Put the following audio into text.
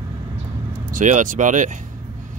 So yeah, that's about it.